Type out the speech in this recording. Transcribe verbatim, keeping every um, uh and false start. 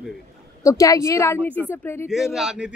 तो क्या ये राजनीति से प्रेरित ये राजनीति।